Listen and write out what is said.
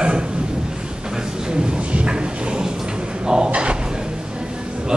No.